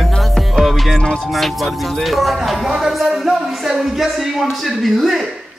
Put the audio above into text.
We getting on tonight. It's about to be lit. Right now, y'all gotta let him know. He said when he gets here, he wants the shit to be lit.